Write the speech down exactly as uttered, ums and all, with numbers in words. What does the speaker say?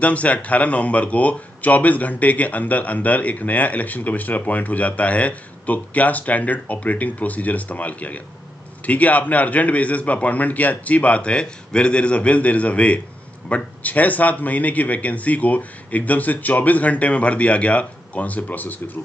एकदम से अठारह नवंबर को चौबीस घंटे के अंदर अंदर एक नया election commissioner appoint हो जाता है, तो क्या standard operating procedure इस्तेमाल किया गया? ठीक है, आपने अर्जेंट बेसिस पे अपॉइंटमेंट किया, अच्छी बात है, where there is a will there is a way, but छह सात महीने की वैकेंसी को एकदम से चौबीस घंटे में भर दिया गया, कौन से प्रोसेस के थ्रू?